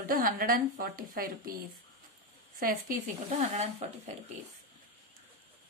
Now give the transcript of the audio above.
To 145 rupees. So SP is equal to 145 rupees.